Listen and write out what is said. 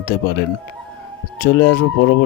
পারেন। চলে আসবো পরবর্তী।